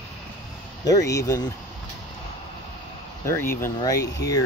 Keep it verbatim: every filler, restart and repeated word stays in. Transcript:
They're even, they're even right here.